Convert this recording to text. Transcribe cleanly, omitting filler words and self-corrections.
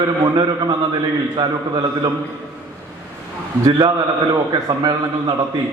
ഒരു മുന്നൊരുക്കം എന്ന നിലയിൽ താലൂക്ക് തലത്തിലും ജില്ലാ തലത്തിലുമൊക്കെ സമ്മേളനങ്ങൾ നടത്തി.